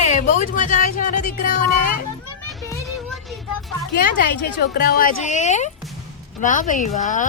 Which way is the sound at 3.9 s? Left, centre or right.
Left.